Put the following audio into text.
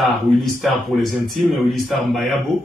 Willy Star pour les intimes, Willy Star Mbayabo.